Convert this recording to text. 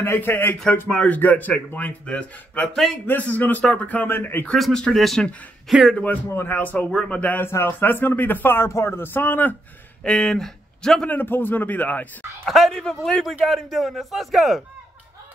AKA Coach Myers gut check to blame for this. But I think this is going to start becoming a Christmas tradition here at the Westmoreland household. We're at my dad's house. That's going to be the fire part of the sauna. And jumping in the pool is going to be the ice. I didn't even believe we got him doing this. Let's go.